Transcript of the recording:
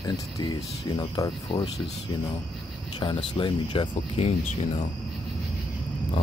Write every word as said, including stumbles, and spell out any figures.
Entities, you know, dark forces, you know, trying to slay me, dreadful kings, you know.